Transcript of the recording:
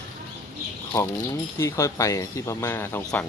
ของที่ค่อยไปที่พม่าทางฝั่ง